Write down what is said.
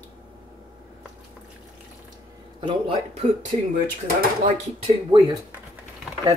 I don't like to put too much because I don't like it too wet.